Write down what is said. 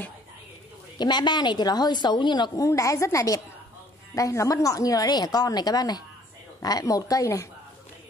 Cái mã 3 này thì nó hơi xấu nhưng nó cũng đã rất là đẹp. Đây, nó mất ngọn như nó đẻ con này các bác này. Đấy, một cây này.